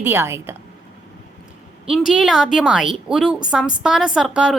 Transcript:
വേദിയായത്. ഇന്ത്യയിൽ ആദ്യമായി ഒരു സംസ്ഥാന സർക്കാർ.